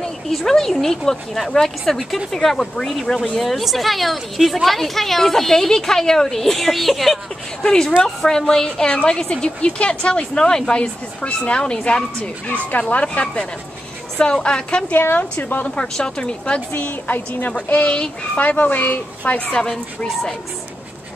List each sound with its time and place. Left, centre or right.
0.3 s speech: centre
7.6 s a woman's voice: centre
14.9 s a woman's voice: left
15.6 s a woman's voice: left
16.8 s a woman's voice: left
19.3 s speech: centre